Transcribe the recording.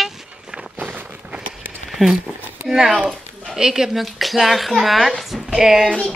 Nou, ik heb me klaargemaakt en